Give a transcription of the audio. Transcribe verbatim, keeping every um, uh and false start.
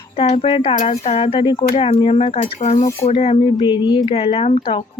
তারপরে তাড়া তাড়াতাড়ি করে আমি আমার কাজকর্ম করে আমি বেরিয়ে গেলাম। তখন।